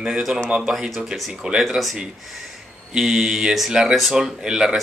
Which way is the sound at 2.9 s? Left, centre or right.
Centre.